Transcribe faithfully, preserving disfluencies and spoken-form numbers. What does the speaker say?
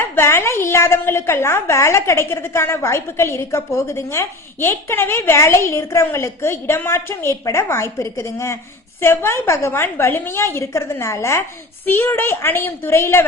வேலை இல்லாதவங்களுக்கெல்லாம் வேலை கிடைக்கிறதுக்கான வாய்ப்புகள் இருக்க போகுதுங்க. ஏற்கனவே வேலையில் இருக்கிறவங்களுக்கு இடமாற்றம் ஏற்பட வாய்ப்பு இருக்குதுங்க. செவ்வாய் பகவான் வலிமையா இருக்கிறதுனால சீருடை அணியும் துறையில.